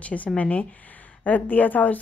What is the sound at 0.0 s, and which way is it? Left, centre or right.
Speech, left.